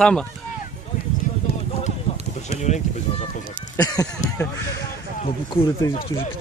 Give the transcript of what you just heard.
Sama. Po drżeniu ręki będzie można poznać. No bo kurde, którzy.